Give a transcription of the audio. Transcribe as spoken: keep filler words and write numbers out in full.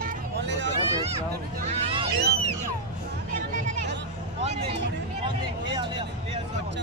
वो कह रहा बैठ जाओ।